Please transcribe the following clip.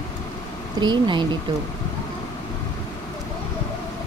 392.